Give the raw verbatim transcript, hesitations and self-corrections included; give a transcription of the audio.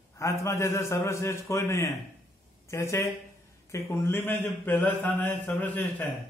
आत्मा जैसा सर्वश्रेष्ठ कोई नहीं है। कैसे कि कुंडली में जो पहला स्थान है सर्वश्रेष्ठ है।